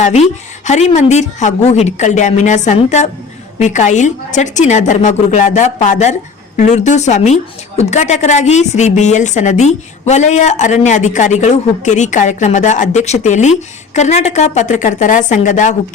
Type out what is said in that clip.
ಹರಿಮಂದಿರ್ ಹಾಗೂ ಹಿಡ್ಕಲ್ ಡ್ಯಾಮಿನ ಸಂತ ಮಿಕಾಯಿಲ್ ಚರ್ಚಿನ ಧರ್ಮಗುರುಗಳಾದ ಫಾದರ್ ಲುರ್ದು ಸ್ವಾಮಿ, ಉದ್ಘಾಟಕರಾಗಿ ಶ್ರೀ ಬಿಎಲ್ ಸನದಿ, ವಲಯ ಅರಣ್ಯಾಧಿಕಾರಿಗಳು ಹುಕ್ಕೇರಿ. ಕಾರ್ಯಕ್ರಮದ ಅಧ್ಯಕ್ಷತೆಯಲ್ಲಿ ಕರ್ನಾಟಕ ಪತ್ರಕರ್ತರ ಸಂಘದ.